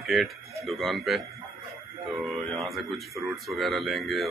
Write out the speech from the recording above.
Market दुकान पे, तो यहाँ से कुछ फ्रूट्स वगैरह लेंगे।